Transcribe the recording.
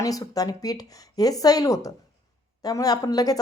सुटतं आणि पीठ हे सैल होतं, त्यामुळे आपण लगेच.